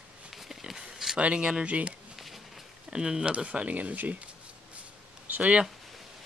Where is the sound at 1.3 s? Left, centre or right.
Right.